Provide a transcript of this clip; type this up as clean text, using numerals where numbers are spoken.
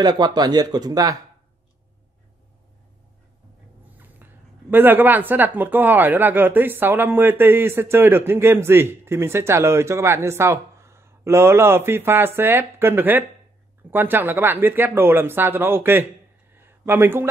Đây là quạt tỏa nhiệt của chúng ta. Bây giờ các bạn sẽ đặt một câu hỏi, đó là GTX 650 Ti sẽ chơi được những game gì? Thì mình sẽ trả lời cho các bạn như sau. LOL, FIFA, CF cân được hết. Quan trọng là các bạn biết ghép đồ làm sao cho nó ok. Và mình cũng đã